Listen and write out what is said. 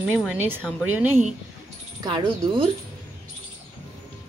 તમે મને સાંભળ્યો નહીં. કાળું દૂર.